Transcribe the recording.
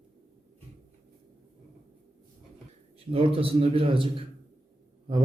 Şimdi ortasında birazcık hava.